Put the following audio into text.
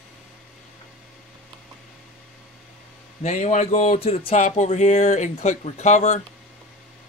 Then you want to go to the top over here and click recover.